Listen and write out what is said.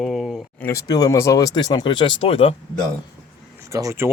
Не вспіли ми завестись, нам кричать: "Стой", да? Да. Кажуть, у